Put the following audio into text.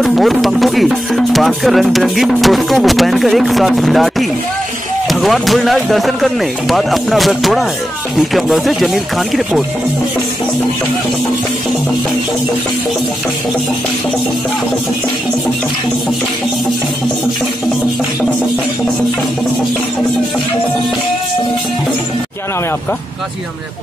मोर पंखों की बांधकर रंग बिरंगी पुस्तकों को पहनकर एक साथ लाठी भगवान भोलेनाथ दर्शन करने के बाद अपना व्रत तोड़ा है। टीकमगढ़ से जमील खान की रिपोर्ट। क्या नाम है आपका? काशीराम।